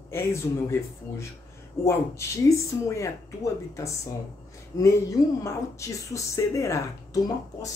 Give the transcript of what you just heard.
És o meu refúgio. O Altíssimo é a tua habitação. Nenhum mal te sucederá. Toma posse.